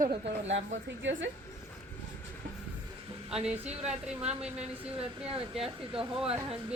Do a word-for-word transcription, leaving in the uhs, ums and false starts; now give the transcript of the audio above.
થોડો થોડો લાંબો થઈ ગયો છે. અને શિવરાત્રી, મા મહિનાની શિવરાત્રી આવે ત્યારથી તો હવાર સાંજ.